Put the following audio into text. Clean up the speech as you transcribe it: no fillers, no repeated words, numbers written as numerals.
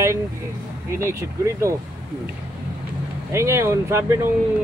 In-exit ko rito. Eh ngayon, sabi nung